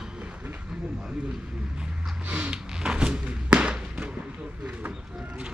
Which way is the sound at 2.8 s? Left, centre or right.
Centre.